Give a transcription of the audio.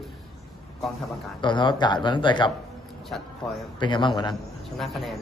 กองทัพอากาศ ตอนทัพอากาศวันนั้นต่อยกับ ฉัตรพลอยครับ เป็นไงบ้างวันนั้น ชนะคะแนน